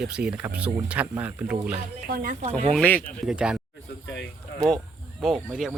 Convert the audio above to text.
FC นะครับศูนย์ชัดมากเป็นรูเลย ฟองน้ำฟอง ของห่วงเลขอาจารย์ ไม่สนใจ โบโบไม่เรียก